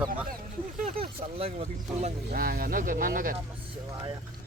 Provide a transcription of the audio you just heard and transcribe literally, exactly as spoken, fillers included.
చల్లంగా బతికి. నూకరు, నూకరు.